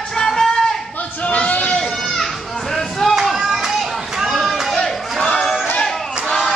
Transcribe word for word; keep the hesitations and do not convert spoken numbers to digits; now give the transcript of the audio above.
Charlie! Come on, Charlie!